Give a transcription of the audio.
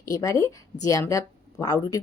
এবারে যে আমরা পাউরুটি।